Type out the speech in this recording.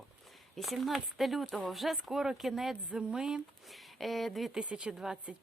18 лютого, вже скоро кінець зими 2025.